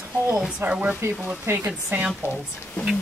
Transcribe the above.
Holes are where people have taken samples.